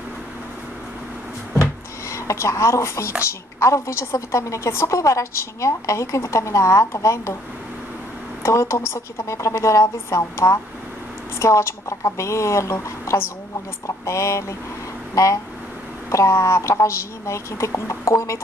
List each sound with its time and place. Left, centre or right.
2.0 s a woman's voice: left
8.4 s a woman's voice: left
16.1 s a woman's voice: left